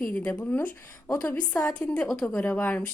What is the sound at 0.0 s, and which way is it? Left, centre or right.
A woman's voice, centre.